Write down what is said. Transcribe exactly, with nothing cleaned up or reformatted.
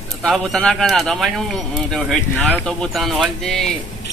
Eu tava botando a Ganadol, mas não, não deu jeito não. Eu tô botando óleo de...